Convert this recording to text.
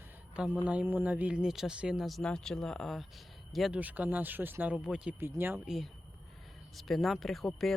Там вона йому на вільні часи назначила, а дідушка нас щось на роботі підняв і спина прихопила.